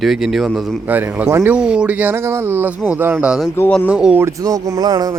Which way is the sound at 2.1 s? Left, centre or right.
Right.